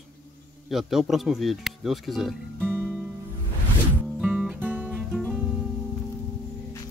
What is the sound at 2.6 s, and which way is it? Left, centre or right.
Music, right.